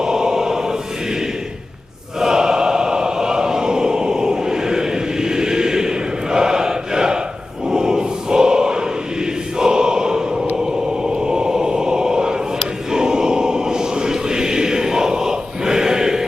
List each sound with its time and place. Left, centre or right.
0.0 s choir: centre
2.1 s choir: centre
9.6 s a sound: centre
12.9 s choir: centre